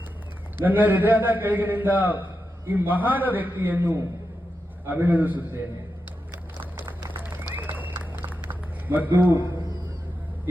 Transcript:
ನನ್ನ ಹೃದಯದ ಕೆಳಗಿನಿಂದ ಈ ಮಹಾನ್ ವ್ಯಕ್ತಿಯನ್ನು ಅಭಿನಂದಿಸುತ್ತೇನೆ ಮತ್ತು.